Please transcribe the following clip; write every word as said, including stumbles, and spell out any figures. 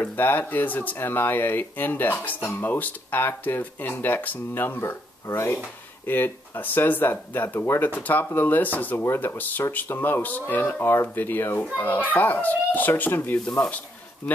That is its M I A index, the most active index number, all right? It uh, says that, that the word at the top of the list is the word that was searched the most in our video uh, files, searched and viewed the most.